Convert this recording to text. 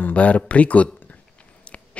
Gambar berikut.